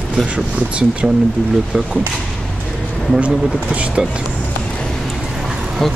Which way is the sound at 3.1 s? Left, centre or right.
Right.